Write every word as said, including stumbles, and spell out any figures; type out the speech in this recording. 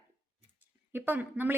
ഇപ്പം നമ്മൾ.